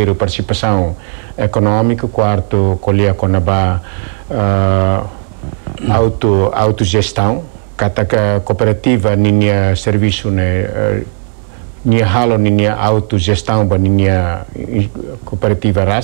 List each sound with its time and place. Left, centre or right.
0.0 s speech: centre
0.7 s speech: centre
7.7 s a sound: centre
8.1 s speech: centre